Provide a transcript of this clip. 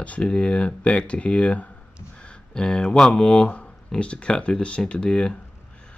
Through there, back to here, and one more needs to cut through the center there.